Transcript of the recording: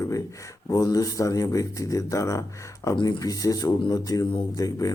বন্ধুস্থানীয় ব্যক্তিদের দ্বারা আপনি বিশেষ উন্নতির মুখ দেখবেন।